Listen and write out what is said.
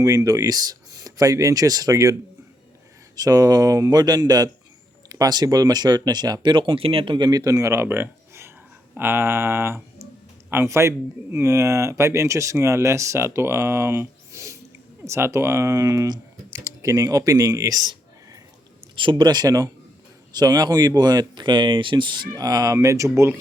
Window is 5 inches ra gyud. So more than that, possible ma-short na siya. Pero kung kini atong gamiton nga rubber, ang 5 inches nga less sa ato ang kining opening is sobra siya, no. So ang akong gibuhat kay since medyo bulky.